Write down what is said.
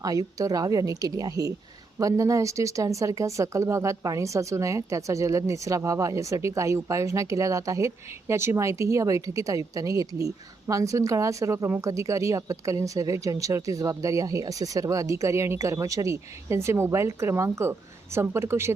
आयुक्त राव यांनी केली आहे. वंदना ST स्टँडसारख्या सखल भागात पाणी साचू नये, त्याचा जलद निचरा व्हावा यासाठी काही उपाययोजना केल्या जात आहेत, याची माहितीही या बैठकीत आयुक्तांनी घेतली. मान्सून काळात सर्व प्रमुख अधिकारी, आपत्कालीन सेवेत ज्यांच्यावरती जबाबदारी आहे असे सर्व अधिकारी आणि कर्मचारी यांचे मोबाईल क्रमांक संपर्क.